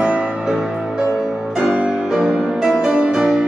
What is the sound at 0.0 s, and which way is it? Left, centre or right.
Music, centre.